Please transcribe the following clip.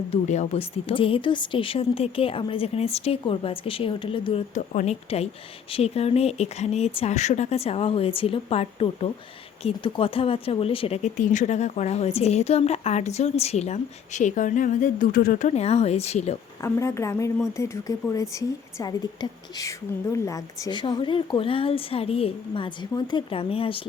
দূরে অবস্থিত। যেহেতু স্টেশন থেকে আমরা যেখানে স্টে করবো আজকে সেই হোটেলের দূরত্ব অনেকটাই, সেই কারণে এখানে 400 টাকা চাওয়া হয়েছিল পার টোটো, কিন্তু কথাবার্তা বলে সেটাকে 300 টাকা করা হয়েছে। যেহেতু আমরা 8 জন ছিলাম সেই কারণে আমাদের দুটো টোটো নেওয়া হয়েছিল। আমরা গ্রামের মধ্যে ঢুকে পড়েছি, চারিদিকটা কি সুন্দর লাগছে। শহরের কোলাহল ছাড়িয়ে মাঝে মধ্যে গ্রামে আসলে।